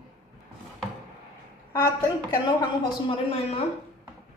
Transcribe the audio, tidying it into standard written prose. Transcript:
Haatan kana waxaan u hoos marinaynaa.